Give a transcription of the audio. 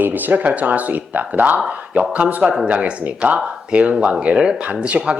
ABC를 결정할 수 있다. 그 다음 역함수가 등장했으니까 대응관계를 반드시 확인.